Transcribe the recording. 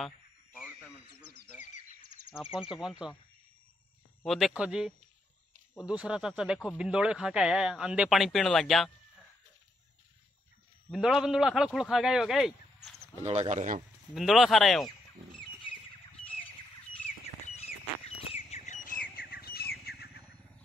हाँ पहुंचो पहुंचो। वो देखो जी, वो दूसरा चाचा देखो बिंदोले खा के आया है, अंधे पानी पीने लग गया। बिंदोला बिंदोला खड़ खुड़ खा गए हो गए। बिंदोला खा रहे हैं, बिंदोला खा रहे हो।